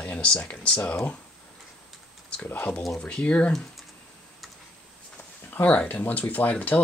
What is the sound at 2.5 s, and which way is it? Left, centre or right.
Speech, left.